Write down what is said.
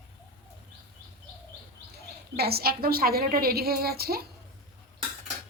ব্যাস, একদম সাজানোটা রেডি হয়ে গেছে।